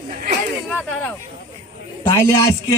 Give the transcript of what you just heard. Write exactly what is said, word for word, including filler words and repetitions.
তাইলে আজকে।